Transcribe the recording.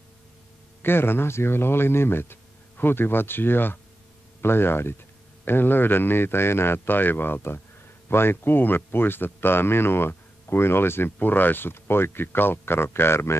Kerran asioilla oli nimet, Hutivatsia, Plejadit. En löydä niitä enää taivaalta, vain kuume puistattaa minua, kuin olisin puraissut poikki kalkkarokäärmeen.